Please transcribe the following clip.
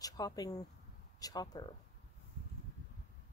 Chopping chopper.